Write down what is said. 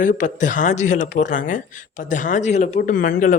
பிறகு 10 ஹாஜிகளை போடுறாங்க. 10 ஹாஜிகளை போட்டு மண்களை.